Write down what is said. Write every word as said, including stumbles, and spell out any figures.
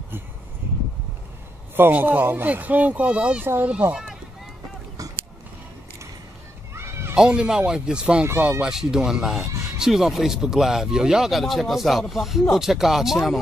Phone call live. Phone call the other side of the park. Only my wife gets phone calls while she doing live. She was on Facebook Live, yo. Y'all gotta check us out. Go check our channel.